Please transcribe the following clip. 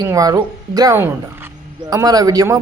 વાળું ગ્રાઉન્ડ. અમારા વિડીયોમાં.